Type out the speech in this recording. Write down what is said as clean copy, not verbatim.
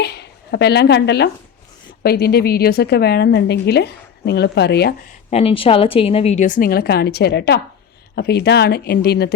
അപ്പോൾ എല്ലാം കണ്ടല്ലോ. അപ്പോൾ ഇതിന്റെ വീഡിയോസൊക്കെ വേണമെന്നുണ്ടെങ്കിൽ നിങ്ങൾ പറയുക, ഞാൻ ഇൻഷാ അല്ലാഹ് ചെയ്യുന്ന വീഡിയോസ് നിങ്ങളെ കാണിച്ചു തരാം കേട്ടോ. അപ്പോൾ ഇതാണ് എന്റെ ഇന്നത്തെ.